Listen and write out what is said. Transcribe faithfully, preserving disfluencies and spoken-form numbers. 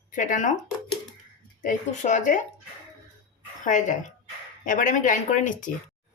ফেটানো, তাই খুব সহজে হয়ে যায়। এবারে আমি গ্রাইন্ড করে নিচ্ছি।